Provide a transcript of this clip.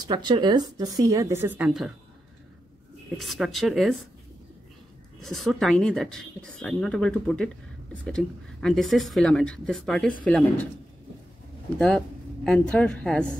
Structure is, just see here, this is anther. Its structure is, this is so tiny that it's, I'm not able to put it, it's getting, and this is filament. This part is filament. The anther has